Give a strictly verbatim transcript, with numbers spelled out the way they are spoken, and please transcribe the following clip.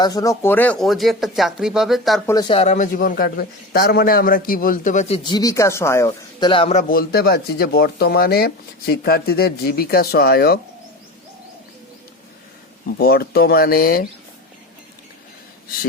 পড়াশুনো করে ও যে একটা চাকরি পাবে, তার ফলে সে আরামে জীবন কাটবে। তার মানে আমরা কি বলতে পারছি? জীবিকা সহায়ক। তাহলে আমরা বলতে পারছি যে বর্তমানে শিক্ষার্থীদের জীবিকা সহায়ক, বর্তমানে।